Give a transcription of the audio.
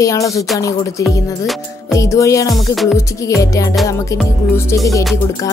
ചെയ്യാനുള്ള സ്വിച്ചാണ് ഈ കൊടുത്തിരിക്കുന്നത്. അപ്പോൾ ഇതുവഴിയാണ് നമുക്ക് ഗ്ലൂ സ്റ്റിക്ക് കയറ്റേണ്ടത്. നമുക്കിനി ഗ്ലൂ സ്റ്റിക്ക് കയറ്റി കൊടുക്കാം.